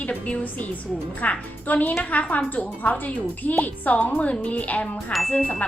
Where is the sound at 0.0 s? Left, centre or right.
Left.